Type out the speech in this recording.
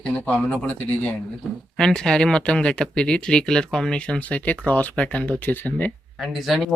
కింద కామెంట్ రూపంలో తెలియజేయండి. అండ్ శారీ మొత్తం గెటప్ ఇది. Three colour combinations అయితే క్రాస్ ప్యాటర్న్లో వచ్చేసింది. And designing.